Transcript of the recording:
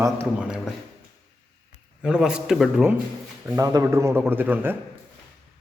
ബാത്റൂമാണ് ഇവിടെ. ഇതാണ് ഫസ്റ്റ് ബെഡ്റൂം. രണ്ടാമത്തെ ബെഡ്റൂം ഇവിടെ കൊടുത്തിട്ടുണ്ട്.